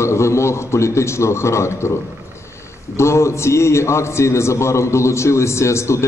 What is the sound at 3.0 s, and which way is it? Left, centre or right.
A man's voice, left.